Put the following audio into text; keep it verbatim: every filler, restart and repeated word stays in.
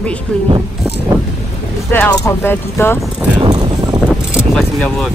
Beach cleaning. Is that our competitors? Yeah. 在新加坡。